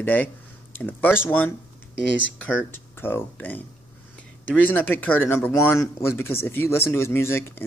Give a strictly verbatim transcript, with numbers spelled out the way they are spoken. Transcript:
Today. And the first one is Kurt Cobain. The reason I picked Kurt at number one was because if you listen to his music and